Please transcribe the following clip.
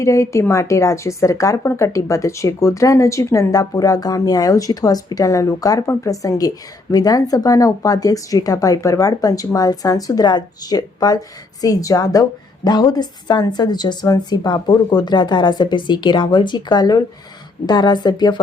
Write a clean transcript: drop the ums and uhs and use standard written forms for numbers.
રહે તે માટે રાજ્ય સરકાર પણ કટિબદ્ધ છે. ગોધરા નજીક નંદાપુરા ગામે આયોજિત હોસ્પિટલના લોકાર્પણ પ્રસંગે વિધાનસભાના ઉપાધ્યક્ષ જેઠાભાઈ ભરવાડ, પંચમહાલ સાંસદ રાજપાલસિંહ જાદવ, દાહોદ સાંસદ જસવંતસિંહ ભાભોર, ગોધરા ધારાસભ્ય સી કે રાવલજી, કાલોલ ધારાસભ્ય.